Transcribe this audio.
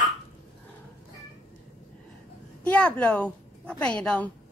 Diablo, waar ben je dan?